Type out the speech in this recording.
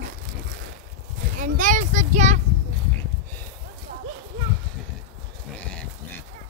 And there's the Jasper.